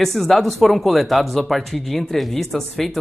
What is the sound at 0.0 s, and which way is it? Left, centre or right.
Speech, centre.